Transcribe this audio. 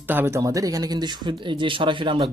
হবে তোমাদের। এখানে কিন্তু এই যে সরাসরি আমরা।